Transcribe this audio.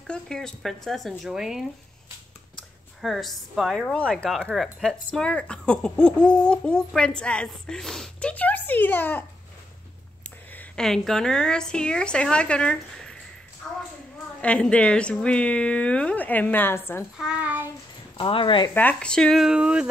Cook, here's Princess enjoying her spiral. I got her at PetSmart. Oh, Princess, did you see that? And Gunner is here. Say hi, Gunner. And there's Woo and Madison. Hi. All right, back to